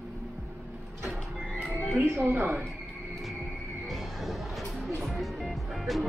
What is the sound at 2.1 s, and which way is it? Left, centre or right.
Speech, right.